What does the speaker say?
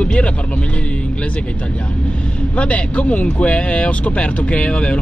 Birre parlo meglio inglese che italiano. Vabbè, comunque ho scoperto che, vabbè, ve lo